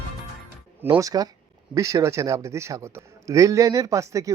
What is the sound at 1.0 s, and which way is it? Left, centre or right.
A man's voice, right.